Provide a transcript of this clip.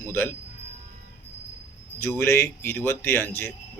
മുതൽ ജൂലൈ 25.